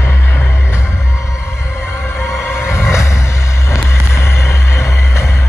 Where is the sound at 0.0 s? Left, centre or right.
Left.